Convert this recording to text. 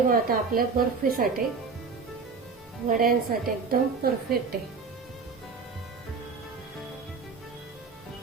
आता आपल्या बर्फीसाठी, वड्यांसाठी एकदम परफेक्ट आहे.